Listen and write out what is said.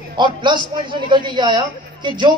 और plus point से निकल के ये आया कि जो।